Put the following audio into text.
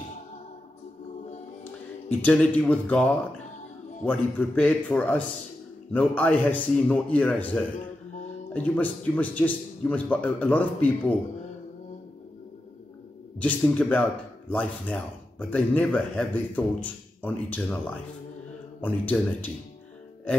Eternity with God, what He prepared for us, no eye has seen, nor ear has heard. And a lot of people just think about life now, but they never have their thoughts on eternal life, on eternity.